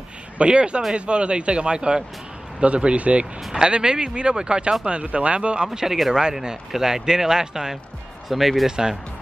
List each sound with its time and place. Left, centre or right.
0.4 s speech: right
3.5 s speech: right
5.0 s speech: right
5.7 s speech: centre
8.3 s speech: centre
8.6 s speech: centre